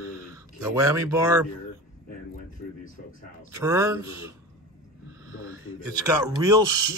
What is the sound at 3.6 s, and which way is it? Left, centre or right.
Speech, centre.